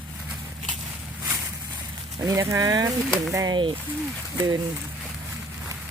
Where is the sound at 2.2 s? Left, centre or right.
Right.